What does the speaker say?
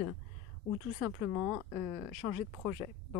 ou tout simplement changer de projet.